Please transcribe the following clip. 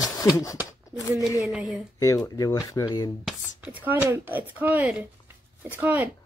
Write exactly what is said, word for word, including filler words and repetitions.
There's a million right here. There, there was millions. It's called, um, it's called, it's called.